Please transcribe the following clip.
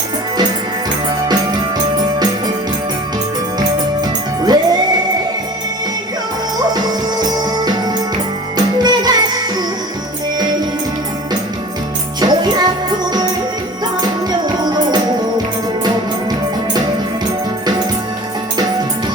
외로운 내 가슴에 조약돌을 던져놓고.